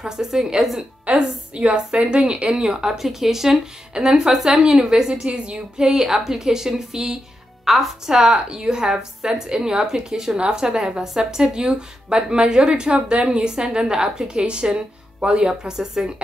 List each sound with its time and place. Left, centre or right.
0.0 s a woman's voice: centre
1.1 s a woman's voice: right